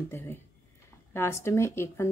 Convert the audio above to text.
हुए लास्ट में एक फंदा।